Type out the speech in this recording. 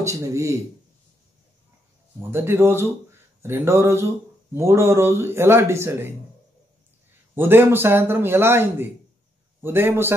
వచ్చినవి? మొదటి రోజు, రెండవ రోజు, మూడవ రోజు ఎలా డిసైడ్ అయింది? ఉదయం సాయంత్రం ఎలా అయింది? ఉదయం.